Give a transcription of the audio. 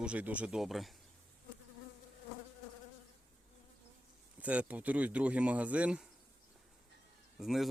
Дуже і дуже добре. Це, повторюсь, другий магазин. Знизу.